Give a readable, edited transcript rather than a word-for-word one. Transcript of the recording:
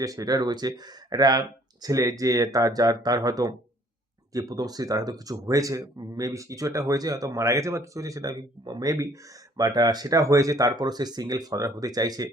সেটা রয়েছে। একটা ছেলে যে তার হয়তো যে প্রথম স্ত্রী তার হয়তো কিছু হয়েছে, মেবি কিছু একটা হয়েছে, হয়তো মারা গেছে বা কিছু হয়েছে সেটা মেবি, বাট সেটা হয়েছে, তারপরও সে সিঙ্গেল ফাদার হতে চাইছে।